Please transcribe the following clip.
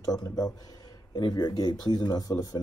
Talking about. And if you're gay, please do not feel offended.